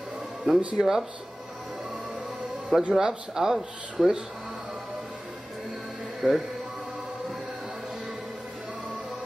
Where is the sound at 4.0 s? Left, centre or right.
Centre.